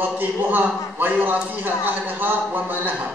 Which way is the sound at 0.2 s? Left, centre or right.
Right.